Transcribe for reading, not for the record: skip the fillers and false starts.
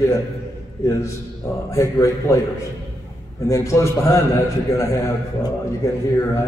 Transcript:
Get is I had great players. And then close behind that, you're going to hear I